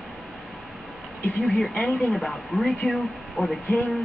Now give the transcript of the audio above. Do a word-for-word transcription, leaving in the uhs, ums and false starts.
If you hear anything about Riku or the king,